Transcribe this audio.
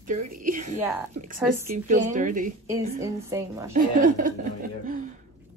Dirty. Yeah. Makes my skin feels dirty. Is insane, mashallah. Yeah, no, yeah.